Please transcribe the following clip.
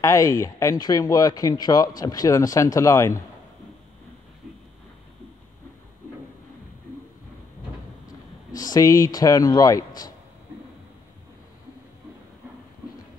A, enter in working trot and proceed on the centre line. C, turn right.